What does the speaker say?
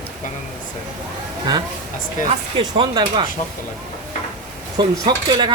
বানানো হচ্ছে। হ্যাঁ, আজকে। আজকে সন্ধ্যার বা শক্ত লাগবে। শক্ত লেখা।